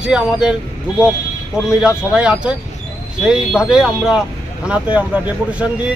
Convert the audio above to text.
আমাদের যুবক কর্মীরা সবাই আছে, সেইভাবে আমরা থানাতে আমরা ডেপুটেশন দিই।